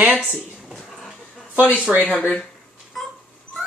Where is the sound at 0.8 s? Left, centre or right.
Centre.